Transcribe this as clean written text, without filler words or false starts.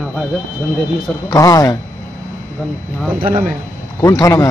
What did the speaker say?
Gun दे दिए sir को। कहाँ है? गन कौन थाना में है? कौन थाना में?